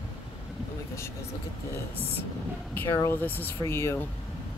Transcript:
Oh my gosh, you guys, look at this. Carol, this is for you.